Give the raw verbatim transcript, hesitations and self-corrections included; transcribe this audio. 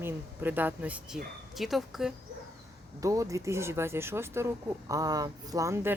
Придатності Тітовки до дві тисячі двадцять шостого року, а Фландер.